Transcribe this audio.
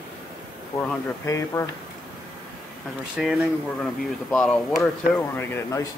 400 paper. As we're sanding, we're going to use the bottle of water too. We're going to get it nice.